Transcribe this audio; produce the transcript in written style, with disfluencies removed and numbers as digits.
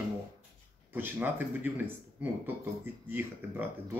Починати будівництво. Ну, тобто їхати брати.